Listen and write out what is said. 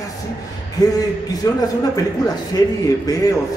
Así que quisieron hacer una película serie B, o